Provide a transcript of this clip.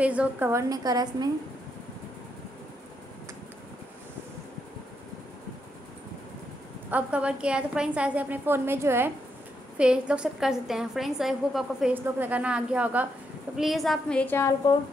Face lock cover नहीं करा इसमें, अब कवर किया है। तो फ्रेंड्स ऐसे अपने फ़ोन में जो है face lock set कर सकते हैं। Friends I hope आपको फेस लॉक लगाना आ गया होगा। तो प्लीज़ आप मेरे चैनल को।